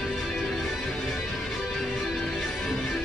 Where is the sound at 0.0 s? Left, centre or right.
Centre.